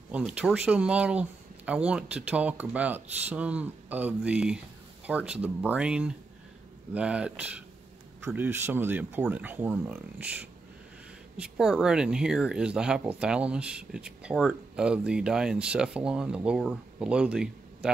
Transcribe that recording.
On the torso model, I want to talk about some of the parts of the brain that produce some of the important hormones. This part right in here is the hypothalamus. It's part of the diencephalon, the lower below the